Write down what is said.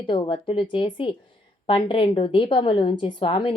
వత్తులు చేసి 12 దీపములు ఉంచి స్వామిని.